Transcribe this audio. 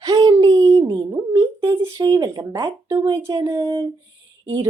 Hi అండి, నేను మీ Tejasri. Welcome back to my channel. ఈ